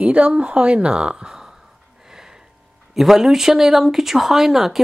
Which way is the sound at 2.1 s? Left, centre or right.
Centre.